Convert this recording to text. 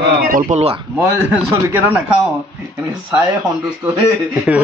অল্প লোৱা। মই জলকীয়াটো নাখাওঁ, এনেকৈ চাই সন্তুষ্ট দেই।